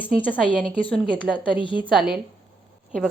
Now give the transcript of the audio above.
किसणीच्या साह्याने किसून घेतलं तरीही चालेल. हे बघा.